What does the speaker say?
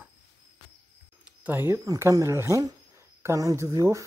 طيب نكمل الحين. كان عندي ضيوف.